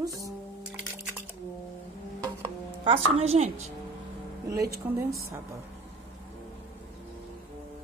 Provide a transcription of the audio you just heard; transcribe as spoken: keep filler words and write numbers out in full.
Fácil, né, gente? E leite condensado, ó.